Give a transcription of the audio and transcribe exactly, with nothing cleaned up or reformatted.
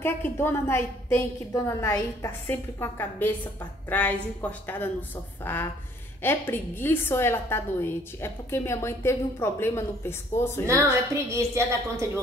O que é que Dona Nair tem, que Dona Nair tá sempre com a cabeça para trás, encostada no sofá? É preguiça ou ela tá doente? É porque minha mãe teve um problema no pescoço, gente? Não, é preguiça, é da conta de